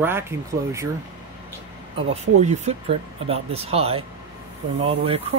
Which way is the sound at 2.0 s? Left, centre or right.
Right.